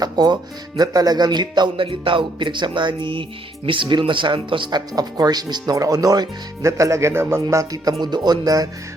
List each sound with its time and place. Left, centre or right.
0.0 s music: right
0.8 s speech: right
4.9 s speech: right
7.5 s speech: right
8.0 s speech: right